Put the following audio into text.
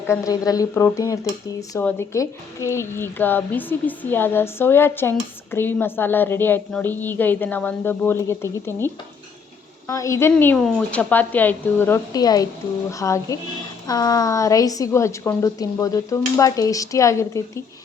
ಯಾಕಂದರೆ ಇದರಲ್ಲಿ ಪ್ರೋಟೀನ್ ಇರ್ತೈತಿ. ಸೊ ಅದಕ್ಕೆ ಈಗ ಬಿಸಿ ಬಿಸಿಯಾದ soya chunks gravy masala ready ಆಯ್ತು ನೋಡಿ. ಈಗ ಇದನ್ನು ಒಂದು ಬೌಲಿಗೆ ತೆಗಿತೀನಿ. ಇದನ್ನು ನೀವು ಚಪಾತಿ ಆಯಿತು, ರೊಟ್ಟಿ ಆಯಿತು, ಹಾಗೆ ರೈಸಿಗೂ ಹಚ್ಕೊಂಡು ತಿನ್ಬೋದು. ತುಂಬ ಟೇಸ್ಟಿಯಾಗಿರ್ತೈತಿ.